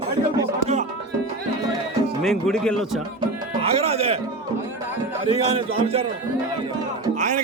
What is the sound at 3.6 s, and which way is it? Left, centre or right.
Speech, centre.